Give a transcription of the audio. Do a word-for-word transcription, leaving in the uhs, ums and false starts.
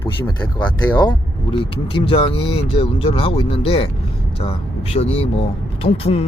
보시면 될 것 같아요. 우리 김 팀장이 이제 운전을 하고 있는데, 자, 옵션이 뭐 통풍.